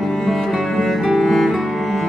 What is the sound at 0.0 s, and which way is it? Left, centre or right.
Music, centre.